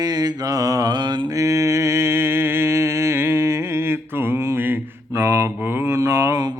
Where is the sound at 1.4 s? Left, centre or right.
Right.